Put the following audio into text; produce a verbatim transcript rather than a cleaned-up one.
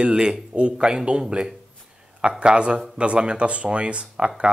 Ou Candomblé, a casa das lamentações, a casa